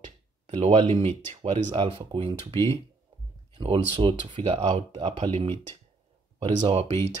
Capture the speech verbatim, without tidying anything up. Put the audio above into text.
The lower limit, what is alpha going to be? And also to figure out the upper limit, what is our beta?